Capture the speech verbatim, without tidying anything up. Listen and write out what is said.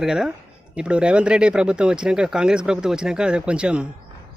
కదా. ఇప్పుడు రేవంత్ రెడ్డి ప్రభుత్వం వచ్చినాక, కాంగ్రెస్ ప్రభుత్వం వచ్చినాక అది కొంచెం.